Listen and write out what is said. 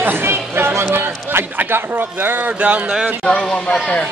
There's one there. I got her up there, down there. Another one right there.